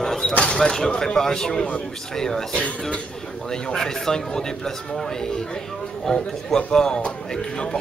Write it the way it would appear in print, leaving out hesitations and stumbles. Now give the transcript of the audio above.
Ce fameux match de préparation, vous serez à 7-2 en ayant fait 5 gros déplacements et pourquoi pas avec une opportunité.